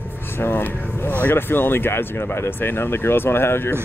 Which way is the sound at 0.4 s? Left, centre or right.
Left.